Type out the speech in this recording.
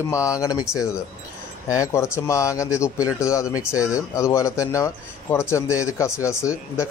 മാങ്ങയാണ് മിക്സ് ചെയ്തത്. കുറച്ച് മാങ്ങ എന്ത് ചെയ്ത് ഉപ്പിലിട്ടത് അത് മിക്സ് ചെയ്ത്, അതുപോലെ തന്നെ കുറച്ച് എന്ത് ചെയ്ത് കസുകസ് ഇതൊക്കെ.